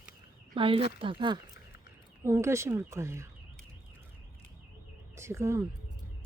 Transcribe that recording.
말렸다가 옮겨 심을 거예요. 지금.